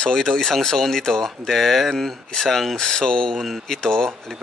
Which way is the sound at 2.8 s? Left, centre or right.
Centre.